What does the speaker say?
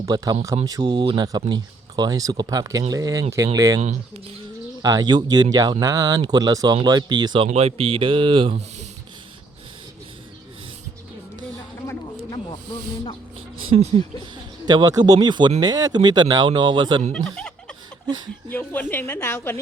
ปถัมภ์ค้ำชูนะครับนี่ ขอให้สุขภาพแข็งแรง แข็งแรง อายุยืนยาวนาน คนละ 200 ปี 200 ปีเด้อ น้ำมันออก น้ำหมอกโลกนี้เนาะ แต่ว่าคือบ่มีฝนแน่ คือมีแต่หนาวเนาะว่าซั่น อยู่ฝนแฮงนะหนาวกว่านี้